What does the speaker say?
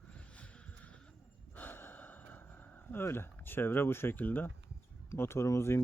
Öyle. Çevre bu şekilde. Motorumuzu.